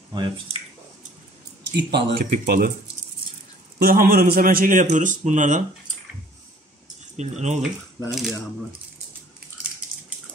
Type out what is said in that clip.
Ha, yapıştı. İt balığı. Köpek balığı. Bu da hamurumuz, hemen şekil yapıyoruz bunlardan. Ne oldu? Ben ya hamuru.